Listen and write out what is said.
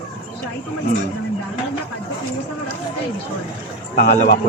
Siya ay tumayo at dahan-dahang naglakad patungo sa harap ng telebisyon. Pangalawa ko.